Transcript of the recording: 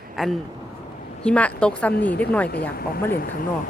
อันหิมะตกส่ำนี้เด็กน้อยก็อยากออกมาเล่นข้างนอก